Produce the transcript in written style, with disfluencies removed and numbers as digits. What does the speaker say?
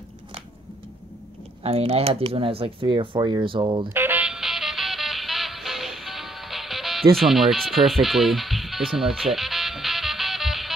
I mean, I had these when I was like 3 or 4 years old. This one works perfectly. This one works at.